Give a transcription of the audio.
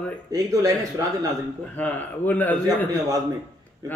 एक दो लाइनें सुना दे नाज़रीन को। हाँ, वो नाज़रीन अपनी आवाज़ में।